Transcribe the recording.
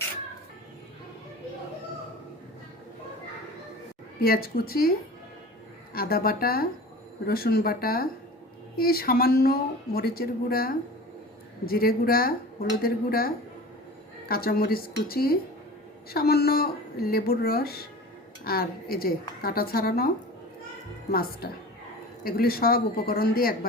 পেঁয়াজ কুচি, আদা বাটা, রসুন বাটা, এই সামান্য মরিচের গুঁড়া, জিরে গুঁড়া, হলুদের গুঁড়া, কাঁচামরিচ কুচি, সামান্য লেবুর রস, আর এই যে কাটা ছাড়ানো মাছটা, এগুলি সব উপকরণ দিয়ে একবার।